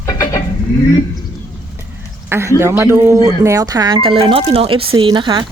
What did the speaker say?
อ่ะเดี๋ยวมาดูแนวทางกันเลยเนาะพี่น้อง FC นะคะ